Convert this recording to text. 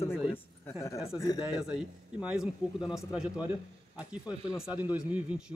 Aí, essas ideias aí e mais um pouco da nossa trajetória. Aqui foi lançado em 2021.